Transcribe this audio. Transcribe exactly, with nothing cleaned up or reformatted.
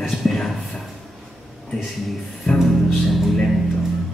La esperanza deslizándose muy lento.